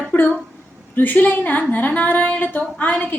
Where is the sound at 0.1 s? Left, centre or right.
Left.